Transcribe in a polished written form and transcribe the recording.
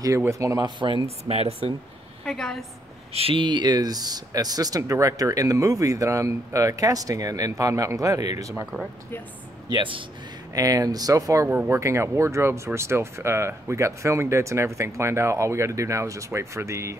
Here with one of my friends, Madison. Hi guys. She is assistant director in the movie that I'm casting in Pine Mountain Gladiators, am I correct? Yes. Yes. And so far we're working out wardrobes. We're still, we got the filming dates and everything planned out. All we got to do now is just wait for the